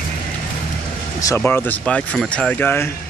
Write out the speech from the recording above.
So I borrowed this bike from a Thai guy.